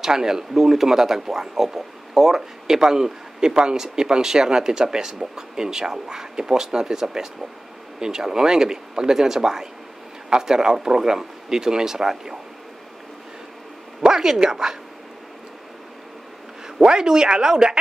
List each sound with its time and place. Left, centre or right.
0.0 s speech: centre
2.6 s speech: centre
14.0 s speech: centre
16.6 s speech: right